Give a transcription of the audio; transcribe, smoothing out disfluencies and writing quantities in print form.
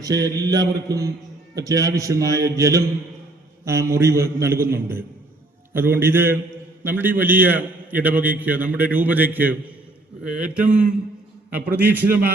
പക്ഷേ എല്ലാവർക്കും അത്യാവശ്യമായ ജലം ആ മുറിവ് നൽകുന്നുണ്ട്. അതുകൊണ്ട് ഇത് നമ്മുടെ ഈ വലിയ ഇടവകയ്ക്ക്, നമ്മുടെ രൂപതയ്ക്ക് ഏറ്റവും അപ്രതീക്ഷിതമായ.